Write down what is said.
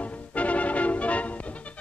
(no speech)